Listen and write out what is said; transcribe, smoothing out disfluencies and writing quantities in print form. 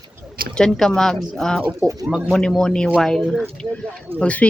Diyan ka mag upo, magmuni-muni while mag-swim.